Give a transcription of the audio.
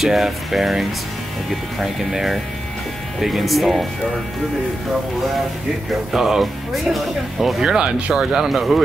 Shaft, bearings, we'll get the crank in there. Big install. We'll be in trouble right out the get-go. Uh-oh. What are you looking for? Well, if you're not in charge, I don't know who